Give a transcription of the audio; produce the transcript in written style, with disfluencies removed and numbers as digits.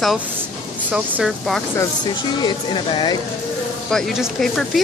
Self-serve box of sushi. It's in a bag, but you just pay per piece.